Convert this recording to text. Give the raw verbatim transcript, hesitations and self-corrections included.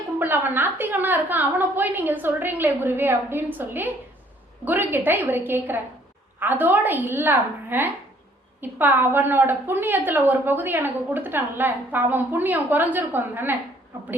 கும்பல, அவன் நாத்திகனா இருக்கான், அவனை போய் நீங்க சொல்றீங்களே குருவே அப்படின்னு சொல்லி குரு கிட்ட இவர் கேட்கிறார். அதோட இல்லாம இப்ப அவனோட புண்ணியத்துல ஒரு பகுதி எனக்கு கொடுத்துட்டாங்கல்ல, இப்ப அவன் புண்ணியம் குறைஞ்சிருக்கும் தானே அப்படி.